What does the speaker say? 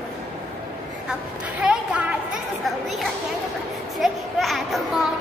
Hey guys, this is Aaliyah Anderson. Today we're at the mall.